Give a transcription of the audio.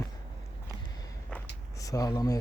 Sağlamaya.